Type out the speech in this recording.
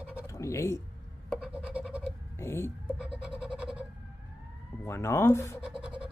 28, 8, 1 off.